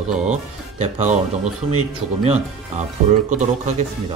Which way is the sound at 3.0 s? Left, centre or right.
Right.